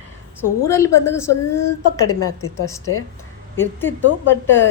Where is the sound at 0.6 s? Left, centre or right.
Centre.